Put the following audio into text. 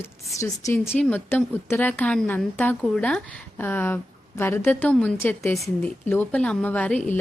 సృష్టించి మొత్తం ఉత్తరాఖండ్ అంతా కూడా వరదతో ముంచెత్తేసింది. లోపల అమ్మవారు ఇలా.